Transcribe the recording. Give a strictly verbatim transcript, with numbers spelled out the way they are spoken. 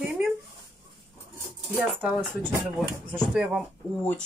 Я осталась очень довольна, за что я вам очень.